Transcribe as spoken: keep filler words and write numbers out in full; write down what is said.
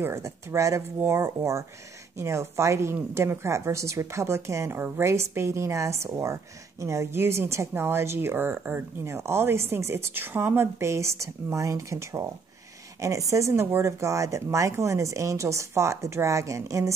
Or the threat of war, or, you know, fighting Democrat versus Republican, or race baiting us, or, you know, using technology, or, or, you know, all these things. It's trauma-based mind control. And it says in the Word of God that Michael and his angels fought the dragon in the